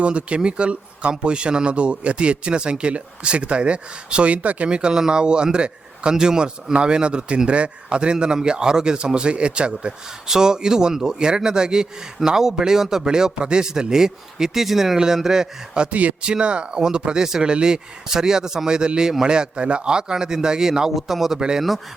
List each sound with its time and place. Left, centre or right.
0.0 s speech: right